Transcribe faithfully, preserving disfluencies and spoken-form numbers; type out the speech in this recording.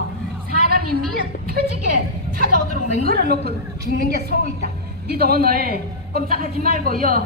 사람이 미어 터지게 찾아오도록 맹글어 놓고 죽는 게 소이다. 니도 오늘 꼼짝하지 말고 여.